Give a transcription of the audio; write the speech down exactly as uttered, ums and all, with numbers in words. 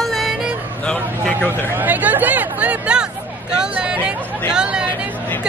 Landon. No, you can't go there. Hey, go dance. Let it bounce. Go Landon. Go Landon.